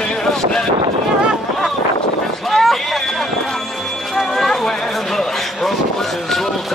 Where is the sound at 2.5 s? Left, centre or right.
Centre.